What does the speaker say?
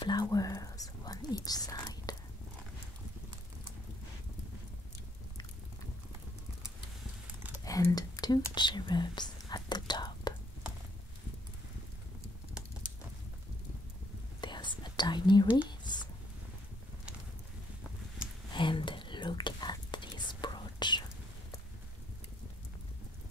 Flowers on each side and two cherubs at the top. There's a tiny wreath. And look at this brooch.